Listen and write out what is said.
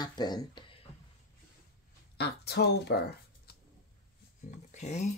Happen. October. Okay.